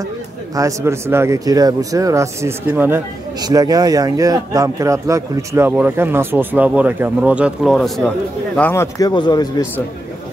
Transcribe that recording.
Qaysi bir sizlarga kerak bo'lsa, rossiyskiy mana ishlagan yangi domkratlar, ключ lar bor ekan, nasoslar bor ekan. Murojaat qila olasizlar. Rahmat uka, bozoringiz bersin.